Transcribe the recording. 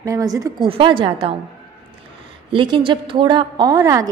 मैं मस्जिद कूफा जाता हूँ। लेकिन जब थोड़ा और आगे।